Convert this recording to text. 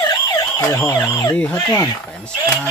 Wah, lihat teman, keren sekali.